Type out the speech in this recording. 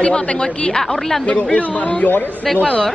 Tengo aquí a Orlando Bloom de Ecuador.